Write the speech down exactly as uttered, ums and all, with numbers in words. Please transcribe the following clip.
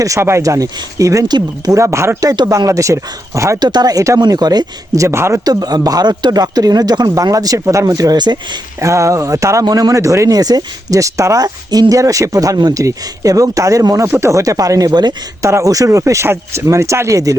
সবাই জানে, ইভেন কি পুরা ভারতটাই তো বাংলাদেশের। হয়তো তারা এটা মনে করে যে ভারত তো ভারত তো ডক্টর ইউনূস যখন বাংলাদেশের প্রধানমন্ত্রী হয়েছে, তারা মনে মনে ধরে নিয়েছে যে তারা ইন্ডিয়ারও সে প্রধানমন্ত্রী এবং তাদের মনোপুত হতে পারেনি বলে তারা অসুর রূপে মানে চালিয়ে দিল।